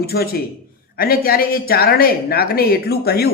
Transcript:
પૂછ્યો છે. અને ત્યારે એ ચારણે નાગને એટલું કહ્યું.